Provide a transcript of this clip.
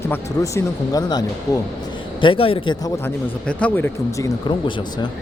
막 들어올 수 있는 공간은 아니었고 배가 이렇게 타고 다니면서 배 타고 이렇게 움직이는 그런 곳이었어요.